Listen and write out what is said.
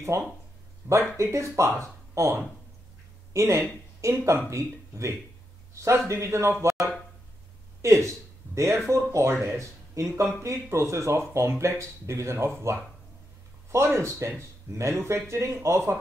Form, but it is passed on in an incomplete way. Such division of work is therefore called as incomplete process of complex division of work. For instance, manufacturing of a